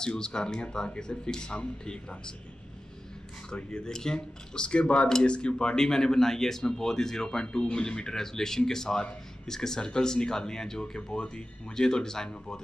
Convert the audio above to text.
Use कर लिए हैं ताकि इसे फिक्स हम ठीक रख सकें। तो ये देखें, उसके बाद ये इसकी बॉडी मैंने बनाई है। इसमें बहुत ही 0.2 मिलीमीटर रेजोल्यूशन के साथ इसके सर्कल्स निकाले हैं, जो कि बहुत ही मुझे तो डिज़ाइन में बहुत।